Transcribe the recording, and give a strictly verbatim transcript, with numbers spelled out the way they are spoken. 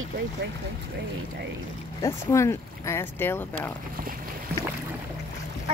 Wait, wait, wait, wait. I... That's one I asked Dale about.